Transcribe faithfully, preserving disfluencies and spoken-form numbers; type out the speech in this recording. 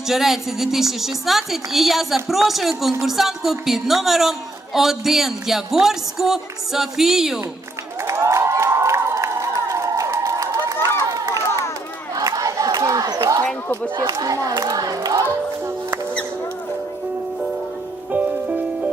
Джерельці дві тисячі шістнадцять, і я запрошую конкурсантку під номером один Яворську Софію. Тихенько, тихенько, бо ще знімаю відео.